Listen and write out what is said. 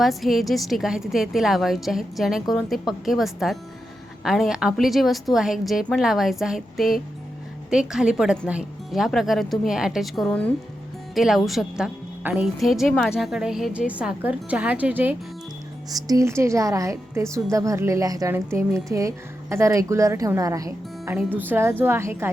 हे जे स्टिक आहे तिथे ते लावायचे आहेत, जेणेकरून ते पक्के बसतात आणि आपली जी वस्तू आहे, जे पण लावायचं आहे ते ते खाली पडत नाही. या प्रकारे तुम्ही अटॅच करून ते लावू शकता. आणि इथे जे माझ्याकडे हे जे साखर चहाचे जे स्टीलचे जार आहेत ते सुद्धा भरलेले आहेत आणि ते मी इथे आता रेग्युलर ठेवणार आहे. आणि दुसरा जो आहे.